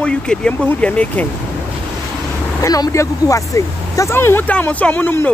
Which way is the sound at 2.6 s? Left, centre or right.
Left.